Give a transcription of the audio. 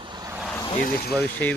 Yogesh Bhau.